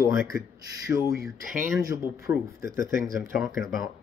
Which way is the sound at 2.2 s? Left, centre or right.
Left.